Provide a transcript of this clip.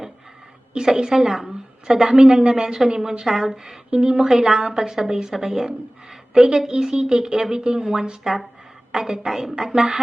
Isa-isa lang. Sa dami ng na-mention ni Moonchild, hindi mo kailangan pagsabay-sabayan. Take it easy, take everything one step at a time. At